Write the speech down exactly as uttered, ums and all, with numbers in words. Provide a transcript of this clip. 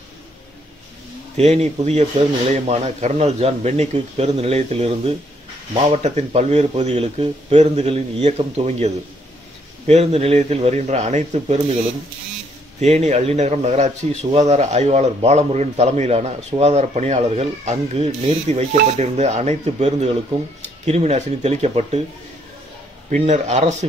தேனி புதிய பேருந்து நிலையமான kernel John Pennycuick பேருந்து நிலையத்திலிருந்து மாவட்டத்தின் பல்வேறு பகுதிகளுக்கு பேருந்துகளின் இயக்கம் துவங்கியது. பேருந்து நிலையத்தில் வருகின்ற அனைத்து பேருந்துகளும் தேனி அல்லிநகரம் நகராட்சி சுகாதார ஆய்வாளர் பாலமுருகன் தலைமையிலான சுகாதார பணியாளர்கள் அங்கு நிறுத்தி வைக்கப்பட்டிருந்த அனைத்து பேருந்துகளுக்கும் கிருமி நாசினி தெளிக்கப்பட்டு பின்னர் அரசு.